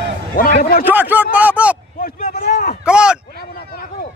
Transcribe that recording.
Shoot, shoot, bro, bro. Come on.